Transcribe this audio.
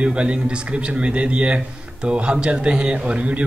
का link description में दे दिया है। तो हम चलते हैं और वीडियो।